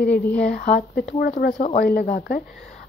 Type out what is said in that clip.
Ready है। हाथ पे थोड़ा थोड़ा सा ऑयल लगाकर।